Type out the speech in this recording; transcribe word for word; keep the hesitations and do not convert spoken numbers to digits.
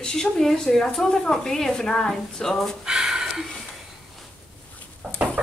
She should be here soon. I told everyone to be here for nine, so.